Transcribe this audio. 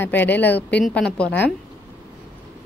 இப்போ இடையில பின் பண்ண போகிறேன்.